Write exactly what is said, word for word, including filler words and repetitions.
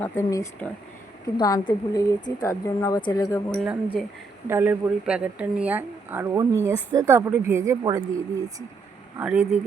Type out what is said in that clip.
সাথে মিক্সড হয়, কিন্তু আনতে ভুলে গেছি। তার জন্য আবার ছেলেকে বললাম যে ডালের বড়ির প্যাকেটটা নিয়ে আয়, আর ও নিয়ে এসছে, তারপরে ভেজে পরে দিয়ে দিয়েছি। আর এদিকে।